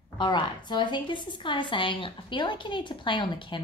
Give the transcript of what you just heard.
All right, so I think this is kind of saying, I feel like you need to play on the